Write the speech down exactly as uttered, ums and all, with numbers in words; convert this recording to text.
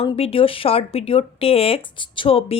Video, short video, text, ছবি।